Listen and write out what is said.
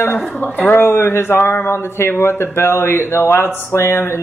Throw his arm on the table at the bell, the loud slam, and